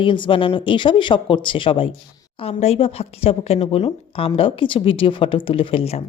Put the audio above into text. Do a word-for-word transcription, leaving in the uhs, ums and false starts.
Reels বানানো, এইসবই সব করছে সবাই। আমরাই বা ফাঁকি যাবো কেন বলুন, আমরাও কিছু ভিডিও ফটো তুলে ফেললাম।